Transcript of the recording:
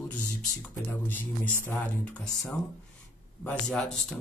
Estudos de psicopedagogia e mestrado em educação, baseados também.